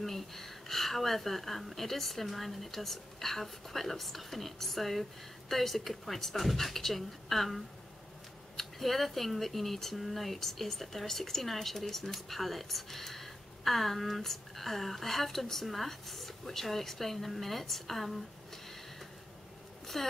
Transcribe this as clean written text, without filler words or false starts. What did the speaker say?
Me. However, it is slimline and it does have quite a lot of stuff in it, so those are good points about the packaging. The other thing that you need to note is that there are 16 eyeshadows in this palette, and I have done some maths, which I'll explain in a minute. The